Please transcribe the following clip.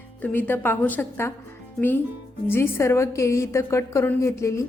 तुम्ही इथं पाहू शकता, मी जी सर्व केळी इथं कट करून घेतलेली.